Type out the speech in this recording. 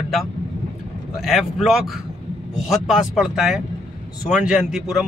अड्डा। F block बहुत पास पड़ता है स्वर्ण जयंतीपुरम